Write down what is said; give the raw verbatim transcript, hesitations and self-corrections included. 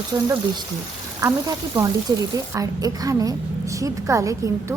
প্রচণ্ড বৃষ্টি। আমি থাকি পন্ডিচেরিতে, আর এখানে শীতকালে কিন্তু।